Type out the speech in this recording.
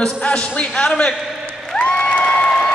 Miss Ashley Adamick.